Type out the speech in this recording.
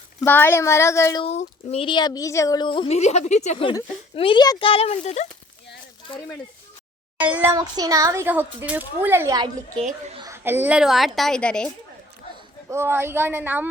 ಬಾಳೆ ಮರಗಳು, ಮಿರಿಯ ಬೀಜಗಳು. ಮಿರಿಯ ಬೀಜಗಳು. ಮಿರಿಯ ಕಾಲ ಮಾಡ್ತದ. ಎಲ್ಲ ಮುಗಿಸಿ ನಾವೀಗ ಹೋಗ್ತಿದ್ದೀವಿ ಪೂಲಲ್ಲಿ ಆಡಲಿಕ್ಕೆ. ಎಲ್ಲರೂ ಆಡ್ತಾ ಇದ್ದಾರೆ. ಈಗ ನನ್ನ ಅಮ್ಮ.